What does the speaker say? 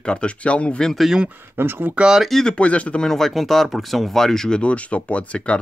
Carta especial 91, vamos colocar. E depois esta também não vai contar, porque são vários jogadores, só pode ser carta.